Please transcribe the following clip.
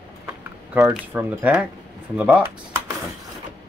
Cards from the pack, from the box.